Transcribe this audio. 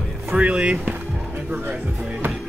Freely and progressively.